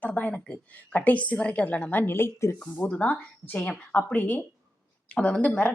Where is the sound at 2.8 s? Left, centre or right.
Left.